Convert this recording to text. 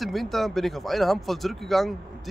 Im Winter bin ich auf eine Handvoll zurückgegangen und die